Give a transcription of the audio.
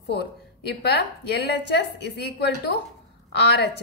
4. இப்போ LHS is equal to RHS.